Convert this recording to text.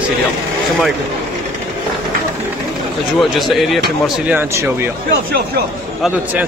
مارسيليا. السلام عليكم. أجواء جزائرية في مارسيليا عند الشاويه. شوف شوف شوف. هذو 90.